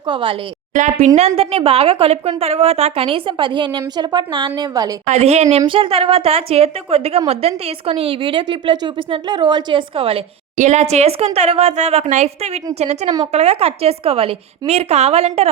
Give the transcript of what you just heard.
కోవాలి. ఇలా పిండి అంతటిని బాగా కలుపుకున్న తర్వాత కనీసం 15 నిమిషాల పాటు నాననివ్వాలి. 15 నిమిషాల తర్వాత చేత్తో కొద్దిగా ముద్దను తీసుకొని ఈ వీడియో క్లిప్లో చూపిస్తున్నట్లు రోల్ చేసుకోవాలి. ఇలా చేసుకున్న తర్వాత ఒక నైఫ్తో వీటిని చిన్న చిన్న ముక్కలుగా కట్ చేసుకోవాలి. మీరు కావాలంటే.